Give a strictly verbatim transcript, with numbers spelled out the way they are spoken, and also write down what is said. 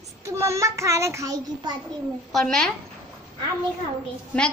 इसकी मम्मा खाना खाएगी पार्टी में। और मैं आप नहीं खाओगे। मैं।